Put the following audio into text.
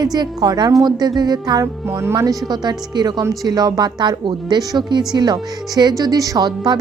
যে করার মধ্যে দিয়ে তার মন মানসিকতা কীরকম ছিল বা তার উদ্দেশ্য কী ছিল, সে যদি সৎভাবে।